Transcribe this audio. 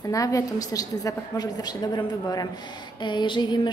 Zastanawia, to myślę, że ten zapach może być zawsze dobrym wyborem. Jeżeli wiemy,